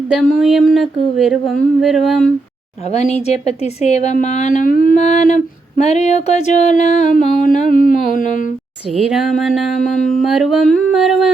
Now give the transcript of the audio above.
యమునకు వెరువం వెరువం. అవని జపతి సేవ మానం మానం, మరి ఒక జోల మౌనం మౌనం. శ్రీరామనామం మరువం మరువం.